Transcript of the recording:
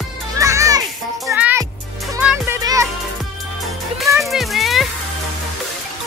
Strike! Strike! Come on, baby! Come on, baby!